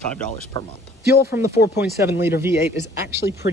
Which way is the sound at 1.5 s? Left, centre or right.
Left.